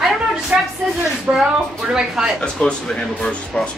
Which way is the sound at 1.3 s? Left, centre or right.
Right.